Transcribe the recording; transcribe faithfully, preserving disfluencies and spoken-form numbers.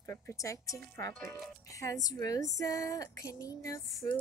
For protecting property. Has Rosa canina fruit?